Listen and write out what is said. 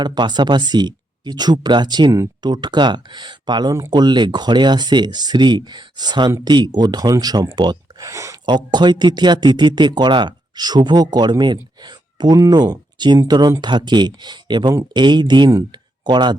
পাশাপাশি কিছু প্রাচীন টোটকা পালন করলে ঘরে আসে শ্রী শান্তি ও ধন সম্পদ। অক্ষয় তৃতীয়া তিথিতে করা শুভ কর্মের পূর্ণ চিন্তন থাকে এবং এই দিন করা।